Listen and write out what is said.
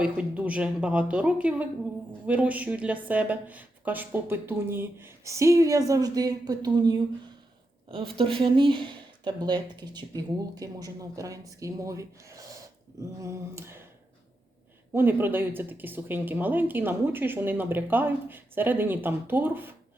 Хоч дуже багато років вирощую для себе в кашпо петунії. Сію я завжди петунію в торфяні таблетки чи пігулки, може, на українській мові. Вони продаються такі сухенькі, маленькі, намочуєш, вони набрякають, всередині там торф.